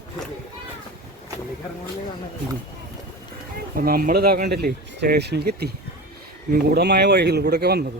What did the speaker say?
അപ്പോൾ നമ്മളിതാ കണ്ടില്ലേ, സ്റ്റേഷനിലേക്ക് എത്തി. നിഗൂഢമായ വഴികളിൽ കൂടെ ഒക്കെ വന്നത്.